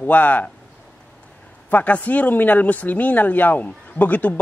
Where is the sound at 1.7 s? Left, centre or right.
Left.